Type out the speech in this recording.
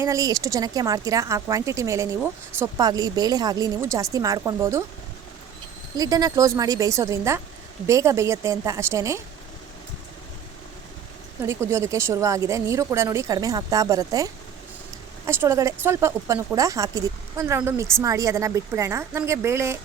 ಮನೆಯಲ್ಲಿ ಎಷ್ಟು ಜನಕ್ಕೆ ಮಾಡ್ತೀರಾ ಆ ಕ್ವಾಂಟಿಟಿ ಮೇಲೆ ನೀವು ಸೊಪ್ಪಾಗಲಿ ಬೇಳೆ ಆಗಲಿ ನೀವು ಜಾಸ್ತಿ ಮಾಡ್ಕೊಳ್ಬೋದು. ಲಿಡ್ಡನ್ನು ಕ್ಲೋಸ್ ಮಾಡಿ ಬೇಯಿಸೋದ್ರಿಂದ ಬೇಗ ಬೇಯುತ್ತೆ ಅಂತ ಅಷ್ಟೇ. ನೋಡಿ, ಕುದಿಯೋದಕ್ಕೆ ಶುರುವಾಗಿದೆ. ನೀರು ಕೂಡ ನೋಡಿ ಕಡಿಮೆ ಹಾಕ್ತಾ ಬರುತ್ತೆ. ಅಷ್ಟರೊಳಗಡೆ ಸ್ವಲ್ಪ ಉಪ್ಪನ್ನು ಕೂಡ ಹಾಕಿದ್ದೀವಿ. ಒಂದು ರೌಂಡು ಮಿಕ್ಸ್ ಮಾಡಿ ಅದನ್ನು ಬಿಟ್ಬಿಡೋಣ. ನಮಗೆ ಬೇಳೆ.